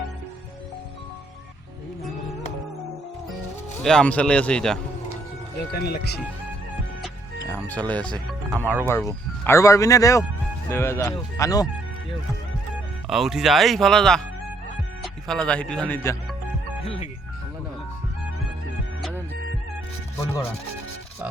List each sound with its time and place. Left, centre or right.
3.8 s speech: centre
5.7 s speech: left
7.0 s music: centre
8.1 s speech: centre
8.9 s speech: centre
13.1 s speech: centre
16.8 s speech: centre